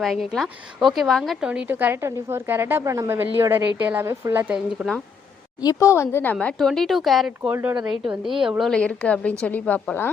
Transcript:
வாங்கிக்கலாம். ஓகே வாங்க, 22 carrot, 24 carrot, அப்புறம் நம்ம வெள்ளியோட ரேட் எல்லாமே ஃபுல்லாக தெரிஞ்சுக்கலாம். இப்போ வந்து நம்ம 22 கேரட் கோல்டோட ரேட் வந்து எவ்வளோல இருக்குது அப்படின்னு சொல்லி பார்ப்பலாம்.